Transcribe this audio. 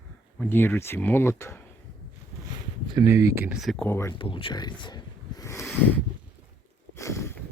В одній руці молот. Це не вікінг, це коваль виходить.